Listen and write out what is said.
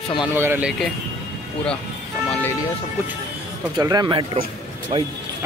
सामान वगैरह लेके पूरा सामान ले लिया सब कुछ, तो अब चल रहे हैं मेट्रो। भाई।